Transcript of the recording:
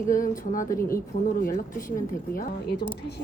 지금 전화드린 이 번호로 연락 주시면 되고요. 예정 퇴실.